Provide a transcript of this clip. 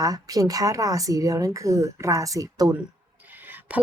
เพียงแค่ราศีเดียวนั่นคือราศีตุล